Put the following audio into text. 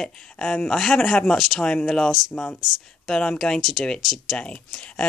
I haven't had much time in the last months, but I'm going to do it today.